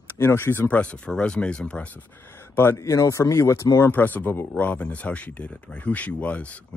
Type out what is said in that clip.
You know, she's impressive. Her resume is impressive. But, you know, for me, what's more impressive about Robin is how she did it, right? Who she was.